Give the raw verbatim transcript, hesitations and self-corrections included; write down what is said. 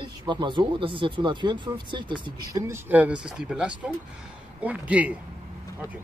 Ich mach mal so, das ist jetzt hundertvierundfünfzig, das ist die Geschwindigkeit, äh, das ist die Belastung und G. Okay.